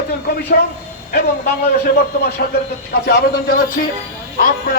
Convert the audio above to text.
Commission এবং বাংলাদেশের বর্তমান সরকারের কাছে আবেদন জানাচ্ছি, আপনারা।